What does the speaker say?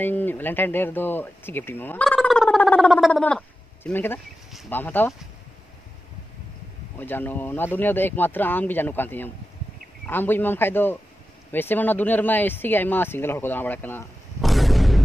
ᱤᱧ ᱵᱷᱮᱞᱮᱱᱴᱟᱭᱤᱱ ᱰᱮ ᱨᱮᱫᱚ ᱪᱮᱫ ᱜᱤᱯᱷᱴ ᱤᱧ ᱮᱢᱟᱢᱟ? ᱪᱮᱫ ᱮᱢ ᱢᱮᱱ ᱠᱮᱫᱟ? ᱵᱟᱢ ᱦᱟᱛᱟᱣᱟ? ᱳ ᱡᱟᱱᱩ, ᱱᱚᱣᱟ ᱫᱩᱱᱤᱭᱟᱹ ᱫᱚ ᱮᱠᱢᱟᱛᱨᱚ ᱟᱢ ᱜᱮ ᱡᱟᱱᱩ ᱠᱟᱱ ᱛᱤᱧᱟᱢ᱾ ᱟᱢ ᱵᱟᱹᱧ ᱮᱢᱟᱢ ᱠᱷᱟᱡ ᱫᱚ, ᱣᱮᱥᱮ ᱢᱟ ᱱᱚᱣᱟ ᱫᱩᱱᱤᱭᱟᱹ ᱨᱮᱢᱟ ᱮᱭᱥᱮ ᱜᱮ ᱟᱭᱢᱟ ᱥᱤᱝᱜᱮᱞ ᱦᱚᱲ ᱠᱚ ᱫᱟᱬᱟ ᱵᱟᱲᱟᱭ ᱠᱟᱱᱟ᱾